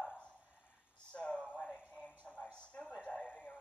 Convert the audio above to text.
So when it came to my scuba diving, it